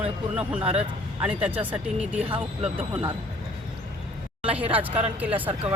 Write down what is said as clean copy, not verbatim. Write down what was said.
पूर्ण होणारच आणि त्याच्यासाठी निधी हा उपलब्ध होणार. मला हे राजकारण केल्यासारखं.